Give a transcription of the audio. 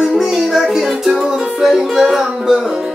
Me back into the flame that I'm burning.